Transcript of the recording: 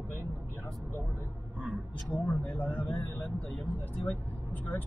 Banen, om de har haft en dårlig dag i skolen, eller der har været et eller andet derhjemme. Altså, det er jo ikke, nu skal jo ikke.